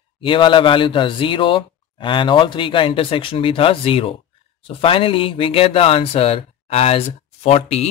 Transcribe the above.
ये वाला वैल्यू था 0 and all three का इंटरसेक्शन भी था 0। So finally we get the answer as 40।